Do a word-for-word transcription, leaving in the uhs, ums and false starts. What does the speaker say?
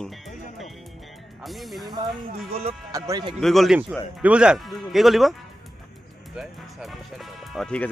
আমি মিনিমাম দুই গ'লত আগবাঢ়ি থাকিম। দুই গ'ল দিম। বিপুল ছাৰ, কেই গ'ল দিব? অঁ, ঠিক আছে।